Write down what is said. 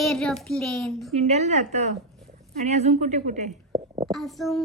Aeroplane. इंडियाला जातं आणि अजून कुठे कुठे? अजून.